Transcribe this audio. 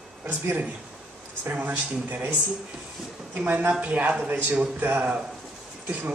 Разбирания спрямо нашите интереси. Има една плеяда вече от технологии.